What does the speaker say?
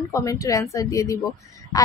কমেন্টের অ্যান্সার দিয়ে দিব। আর